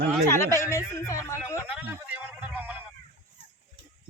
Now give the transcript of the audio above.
చాలా భయం వేసింది సార్ మాకు.